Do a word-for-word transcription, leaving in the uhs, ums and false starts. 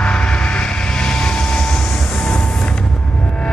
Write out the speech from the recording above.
(no speech)